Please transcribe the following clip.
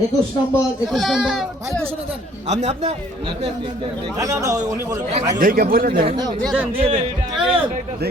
21 নম্বর, 21 নম্বর ভাই ঘোষণা দেন। আপনি আপনি দেখে বলে দেন। দিয়ে দেন।